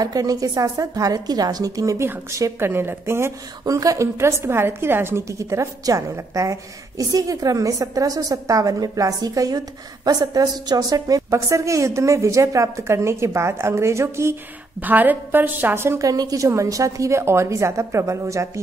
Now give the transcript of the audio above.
करने के साथ साथ भारत की राजनीति में भी हस्तक्षेप करने लगते हैं। उनका इंटरेस्ट भारत की राजनीति की तरफ जाने लगता है। इसी के क्रम में 1757 में प्लासी का युद्ध व 1764 में बक्सर के युद्ध में विजय प्राप्त करने के बाद अंग्रेजों की भारत पर शासन करने की जो मंशा थी वह और भी ज्यादा प्रबल हो जाती।